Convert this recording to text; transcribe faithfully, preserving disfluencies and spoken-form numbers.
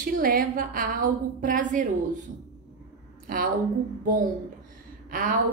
Te leva a algo prazeroso, a algo bom, a algo